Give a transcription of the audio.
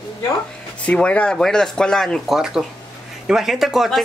¿Yo? Sí, voy a ir a la escuela en cuarto. Imagínate cuando